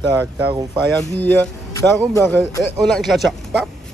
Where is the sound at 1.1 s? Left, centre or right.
Centre.